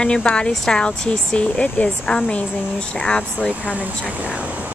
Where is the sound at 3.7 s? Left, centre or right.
Right.